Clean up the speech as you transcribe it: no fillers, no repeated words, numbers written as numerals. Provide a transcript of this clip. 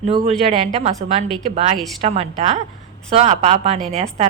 నూగులు జడ అంటే మా సుమాన్ బీకి బాగా ఇష్టం అంట. సో ఆ పాప నేను వేస్తా.